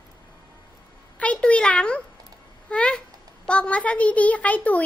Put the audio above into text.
ใครตุยหลัง ฮะ บอกมาซะดีๆ ใครตุย